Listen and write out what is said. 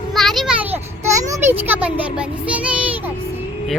મારી વારી તો હું બીચ કા બંદર બનીશ, એને એ કરશે.